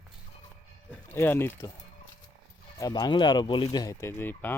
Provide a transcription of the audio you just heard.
এ নিত বাংলা আরো বলি দেখাইতে যে।